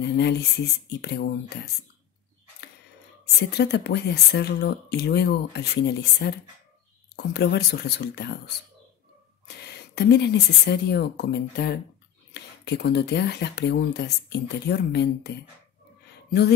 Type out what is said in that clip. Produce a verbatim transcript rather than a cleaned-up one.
Análisis y preguntas. Se trata, pues, de hacerlo y luego, al finalizar, comprobar sus resultados. También es necesario comentar que cuando te hagas las preguntas interiormente, no